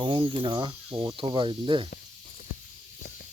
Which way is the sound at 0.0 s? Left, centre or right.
Centre.